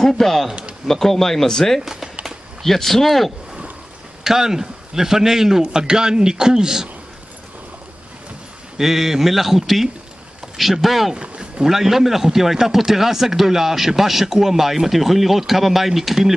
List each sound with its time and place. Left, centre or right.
0.0 s speech: centre
4.2 s speech: centre
8.7 s speech: centre
11.1 s a sound: right
11.6 s speech: centre